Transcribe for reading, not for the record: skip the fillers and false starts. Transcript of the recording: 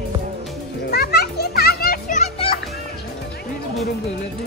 Papa, kita ada suatu. Ini burung tuh, lihat.